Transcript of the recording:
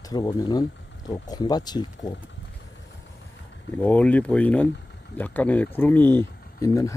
들어보면은 또 콩밭이 있고 멀리 보이는 약간의 구름이 있는.